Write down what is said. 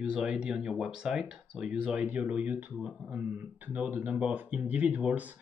User ID on your website. So user ID allow you to know the number of individuals.